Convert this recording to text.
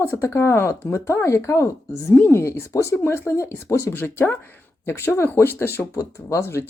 Це така от мета, яка змінює і спосіб мислення, і спосіб життя, якщо ви хочете, щоб от у вас в житті.